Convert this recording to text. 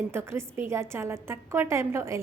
ఎంతో క్రిస్పీగా చాలా తక్కువ టైంలో.